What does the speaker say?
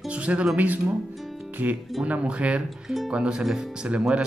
Sucede lo mismo que una mujer cuando se le muere.